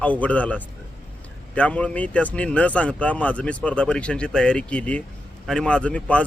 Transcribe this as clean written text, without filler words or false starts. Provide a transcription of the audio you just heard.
अवघड झालं असतं. त्यामुळं मी त्यासनी न सांगता माझं मी स्पर्धा परीक्षांची तयारी केली आणि माझं मी पास.